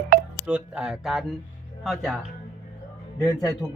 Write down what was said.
ลดการเฮาจะเดินใส่ทุก